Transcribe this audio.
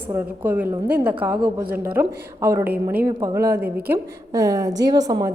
கோவில் வந்து இந்த காகபுஜண்டரும் அவருடைய மனைவி பகலாதேவிக்கும் ஜீவசமாதி.